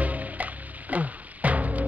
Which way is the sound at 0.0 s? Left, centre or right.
Right.